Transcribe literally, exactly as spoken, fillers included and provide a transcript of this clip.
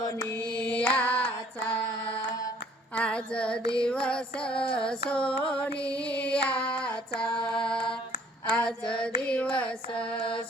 सोनियाचा, आज दिवस सोनियाचा, आज दिवस.